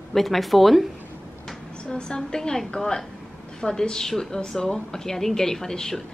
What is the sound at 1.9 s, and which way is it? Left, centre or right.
A woman's voice, centre.